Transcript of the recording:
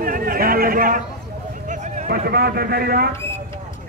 خيال لڳو آ. بس واهه زرداري واهه.